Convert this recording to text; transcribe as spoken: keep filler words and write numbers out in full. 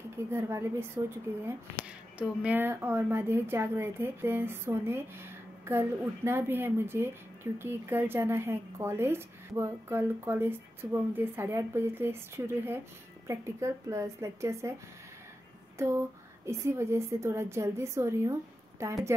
क्योंकि घर वाले भी सो चुके हैं, तो मैं और महादेव जाग रहे थे। सोने कल उठना भी है मुझे, क्योंकि कल जाना है कॉलेज। वह कल कॉलेज सुबह मुझे साढ़े आठ बजे से शुरू है, practical plus lectures है, तो इसी वजह से थोड़ा जल्दी सो रही हूँ। टाइम।